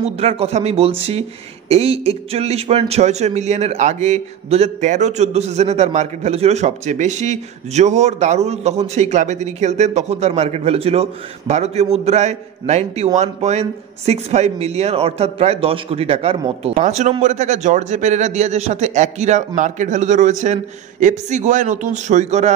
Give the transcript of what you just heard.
মুদ্রার কথা আমি বলছি। এই 41.66 মিলিয়নের আগে 2013-14 সিজনে তার মার্কেট ভ্যালু ছিল সবচেয়ে বেশি। জোহর দারুল, তখন সেই ক্লাবে তিনি খেলতেন, তখন তার মার্কেট ভ্যালু ছিল ভারতীয় মুদ্রায় 91.65 মিলিয়ন, অর্থাৎ প্রায় 10 কোটি টাকার মতো। 5 নম্বরে থাকা জর্জে পেরেরা দিয়াজের সাথে একই মার্কেট ভ্যালুতে রয়েছেন এফসি গোয়ায় নতুন সই করা।